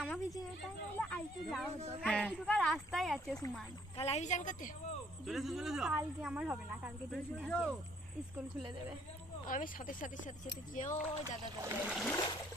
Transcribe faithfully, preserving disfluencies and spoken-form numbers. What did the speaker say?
আমার পিছিয়ে যেতাম হলে আইতে যাওয়া হতো, কারণ এইটুকু রাস্তায় আছে সমান। কাল আইবি চান করতে? কালকে আমার হবে না, কালকে টিউশন আছে, স্কুল খুলে দেবে। আমি সাথে সাথে সাথে সাথে যেও দাদা দাদা।